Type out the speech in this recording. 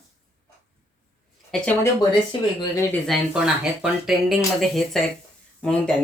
याच्यामध्ये बरेचसे वेगवेगळे डिझाईन पण आहेत, पण ट्रेंडिंगमध्ये हेच आहेत म्हणून त्यांनी.